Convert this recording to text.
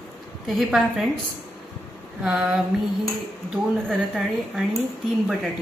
तर हे पहा फ्रेंड्स, मी हे 2 रताळे आणि 3 बटाटे.